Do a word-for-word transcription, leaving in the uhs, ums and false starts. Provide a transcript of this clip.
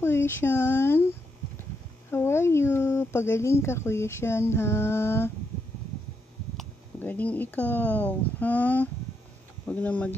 Kuya Sean. How are you? Pagaling ka, Kuya Sean, ha? Pagaling ikaw, ha? Huwag na mag